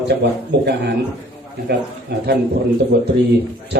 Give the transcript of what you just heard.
จังหวัดมุกดาหารนะครับท่านพลตำรวจตรี